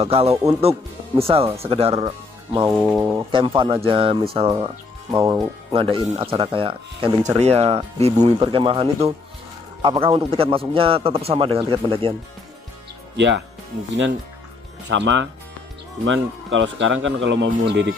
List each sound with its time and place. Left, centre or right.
0.0 s speech: right
2.7 s speech: centre
3.3 s speech: right
13.1 s speech: right
15.0 s speech: right